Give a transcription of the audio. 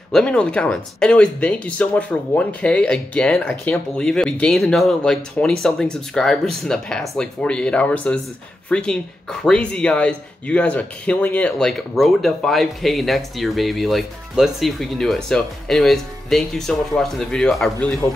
Let me know in the comments. Anyways, thank you so much for 1K again. I can't believe it. We gained another like 20 something subscribers in the past like 48 hours. So this is freaking crazy, guys. You guys are killing it. Like, road to 5K next year, baby. Like, let's see if we can do it. So anyways, thank you so much for watching the video. I really hope